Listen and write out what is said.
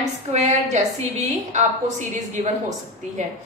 Square जैसी भी आपको सीरीज गिवन हो सकती है।